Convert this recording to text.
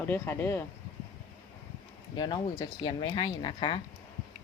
เด้อค่ะเด้อ เดี๋ยวน้องวึงจะเขียนไว้ให้นะคะ